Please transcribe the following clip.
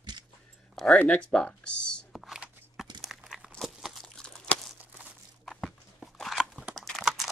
All right, next box.